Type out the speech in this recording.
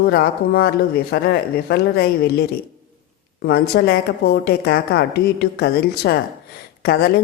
రాకుమారులు విఫలురై వెళ్ళిరి. వంచలేకపోవుటే కాక అటు ఇటు కదలించ.